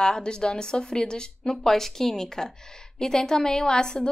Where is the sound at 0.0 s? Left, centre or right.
Left.